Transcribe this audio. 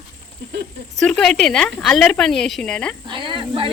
సురుకు పెట్టిందా? అల్లరి పని చేసిండేనా?